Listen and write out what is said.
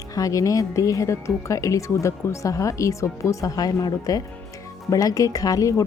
ಹಾಗೆಯೇ ದೇಹದ ತೂಕ ಇಳಿಸುವುದಕ್ಕೂ ಸಹ ಈ ಸೊಪ್ಪು ಸಹಾಯ ಮಾಡುತ್ತೆ. ಬೆಳಗ್ಗೆ ಖಾಲಿ.